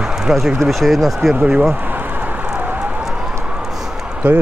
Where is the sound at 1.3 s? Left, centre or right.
Right.